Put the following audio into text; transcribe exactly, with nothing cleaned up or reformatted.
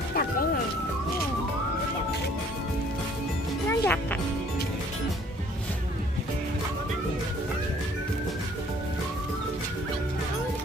จับได้ไง น่ารักอะ